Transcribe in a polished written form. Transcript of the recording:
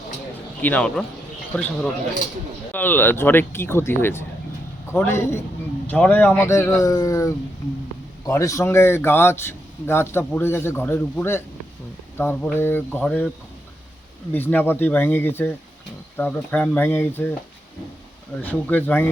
কি নাম আপনার? হরিশঙ্কর অধিকারী। কাল ঝড়ে কি ক্ষতি হয়েছে? খড়ি ঝড়ে আমাদের ঘরের সঙ্গে গাছটা পড়ে গেছে ঘরের উপরে। তারপরে ঘরের বিছনাপাতি ভেঙে গেছে, তারপরে ফ্যান ভেঙে গেছে, শোকেস ভেঙে।